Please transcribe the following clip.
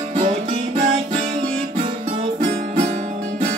Κόκκινα χείλη του ποθούν.